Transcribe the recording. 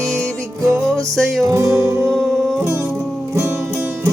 Ibig ko sa'yo.